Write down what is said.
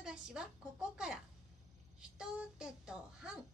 流しはここから1手と半。